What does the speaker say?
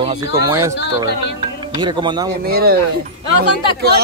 Así como esto. Mire cómo andamos. Mire. No, son tacones.